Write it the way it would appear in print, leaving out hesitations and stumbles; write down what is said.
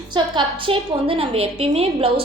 So cup shape வந்து நம்ம எப்பயுமே ப்ளவுஸ்.